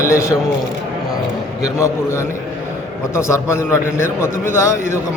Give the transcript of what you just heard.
మల్లేశము, గిర్మాపూర్ కానీ మొత్తం సర్పంచులు అటెండ్ అయ్యారు. మొత్తం మీద ఇది ఒక